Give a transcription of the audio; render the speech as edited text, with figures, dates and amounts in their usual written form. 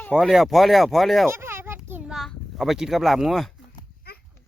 พอแล้ว พอแล้ว พอแล้ว เก็บให้เพิ่นกินบ่ เอาไปกินกับลาบงัว